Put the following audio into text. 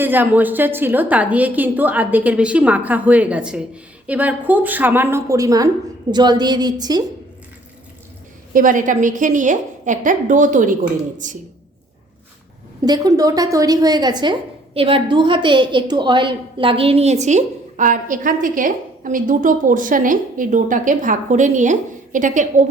যা ময়েশ্চার ছিল তা দিয়ে কিন্তু অর্ধেকের বেশি মাখা হয়ে গেছে। এবার খুব সামান্য পরিমাণ জল দিয়ে দিচ্ছি। এবার এটা মেখে নিয়ে একটা ডো তৈরি করে নিচ্ছি। দেখুন, ডোটা তৈরি হয়ে গেছে। এবার দু হাতে একটু অয়েল লাগিয়ে নিয়েছি, আর এখান থেকে আমি দুটো পোর্শনে এই ডোটাকে ভাগ করে নিয়ে এটাকে।